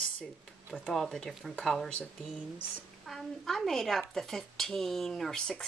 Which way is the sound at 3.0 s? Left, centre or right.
Centre.